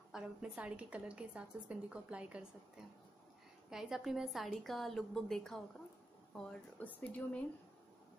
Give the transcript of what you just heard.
और आप अपने साड़ी के कलर के हिसाब से इस बिंदी को अप्लाई कर सकते हैं। गाइस, आपने मेरा साड़ी का लुक बुक देखा होगा और उस वीडियो में।